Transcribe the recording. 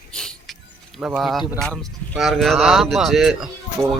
என்னப்பா? பாருங்க, அது ஆரம்பிச்சிச்சு.